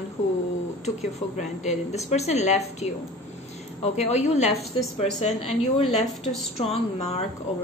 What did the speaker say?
Who took you for granted, and this person left you, okay, or you left this person and you were left a strong mark over.